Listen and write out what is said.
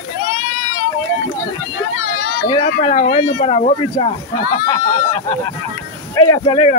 Era para vos, no para vos, bicha. Ella se alegra.